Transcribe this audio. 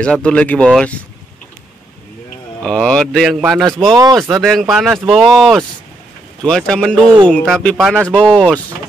Satu lagi, bos. Oh, ada yang panas, bos. Ada yang panas, bos. Cuaca mendung tapi panas, bos.